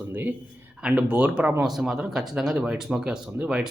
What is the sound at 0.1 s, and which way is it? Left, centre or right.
Speech, right.